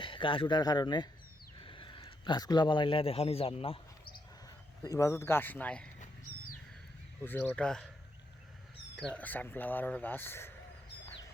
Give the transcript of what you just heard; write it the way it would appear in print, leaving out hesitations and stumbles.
গাছ উঠার কারণে গাছগুলা বালাইলে দেখানি যান না, এবারত গাছ নাই। যে ওটা সানফ্লাওয়ারের গাছ।